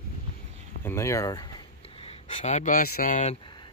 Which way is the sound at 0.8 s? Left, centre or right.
Centre.